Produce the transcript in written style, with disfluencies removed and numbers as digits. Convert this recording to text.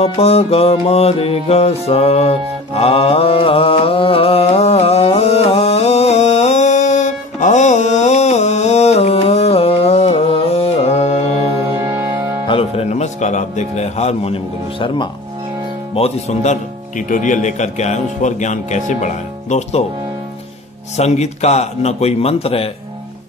प ग म रे ग स आ आ। हेलो फ्रेंड, नमस्कार। आप देख रहे हैं हारमोनियम गुरु शर्मा। बहुत ही सुंदर ट्यूटोरियल लेकर के आए हूँ, स्वर ज्ञान कैसे बढ़ाएं। दोस्तों, संगीत का न कोई मंत्र है।